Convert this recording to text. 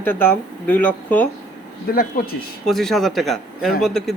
এটার দাম 2 লক্ষ 2,25,000। 25,000 টাকা। এর মধ্যে কি?